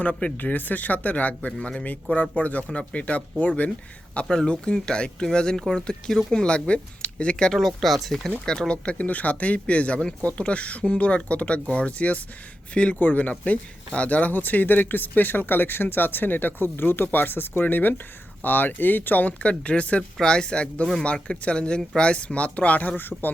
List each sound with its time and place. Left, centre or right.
0.0 s speech: left
0.3 s speech: left
4.3 s speech: centre
7.6 s speech: centre
8.4 s speech: centre
13.0 s speech: left
19.4 s speech: left